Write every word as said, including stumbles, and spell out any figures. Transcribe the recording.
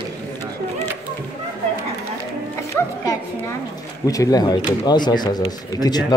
Ezt hogy kell csinálni? Úgyhogy lehajtod. Az, az, az, az. Egy kicsit.